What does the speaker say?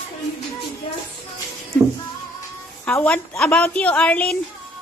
What about you, Arlene?